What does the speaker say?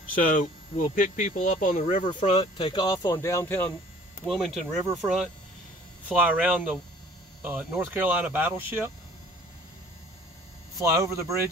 So we'll pick people up on the riverfront, take off on downtown Wilmington riverfront, fly around the North Carolina battleship, fly over the bridge.